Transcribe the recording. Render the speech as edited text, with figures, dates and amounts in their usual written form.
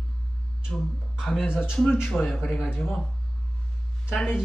좀 가면서 춤을 추어요. 그래가지고 잘리지.